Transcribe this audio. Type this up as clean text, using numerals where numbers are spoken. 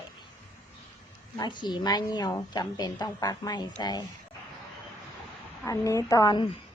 มาขี้มาเยี่ยว จ๋ำเป๋นต้องปักไม้ใส่ อันนี้ตอน